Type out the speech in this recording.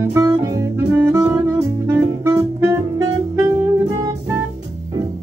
(no speech)